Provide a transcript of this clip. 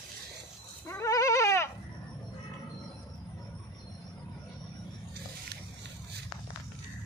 (no speech)